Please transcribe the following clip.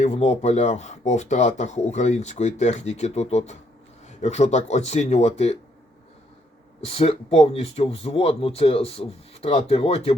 Рівнополя по втратах української техніки. Тут от, якщо так оцінювати повністю взвод, ну це втрати роті.